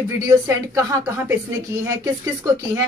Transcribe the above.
Video send कहाँ कहाँ पे इसने की है, किस किस को की है।